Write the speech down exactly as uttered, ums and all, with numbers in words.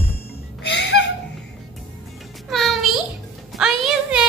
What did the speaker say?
Mommy, are you there?